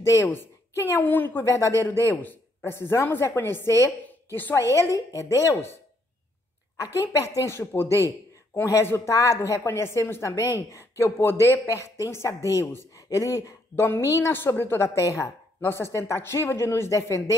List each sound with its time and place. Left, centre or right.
0.0 s a woman's voice: left
1.0 s speech: left
1.4 s a woman's voice: left
7.1 s a woman's voice: left
13.7 s a woman's voice: left